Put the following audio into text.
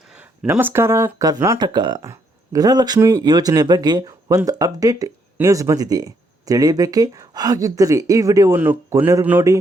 ನಮಸ್ಕಾರ ಕರ್ನಾಟಕ. ಗೃಹಲಕ್ಷ್ಮಿ ಯೋಜನೆ ಬಗ್ಗೆ ಒಂದು ಅಪ್ಡೇಟ್ ನ್ಯೂಸ್ ಬಂದಿದೆ, ತಿಳಿಯಬೇಕೇ? ಹಾಗಿದ್ದರೆ ಈ ವಿಡಿಯೋವನ್ನು ಕೊನೆವರೆಗೂ ನೋಡಿ.